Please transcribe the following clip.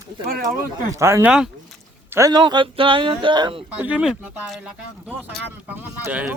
Kain na. Ayun no, kain na tayo. Jimmy. Dahil.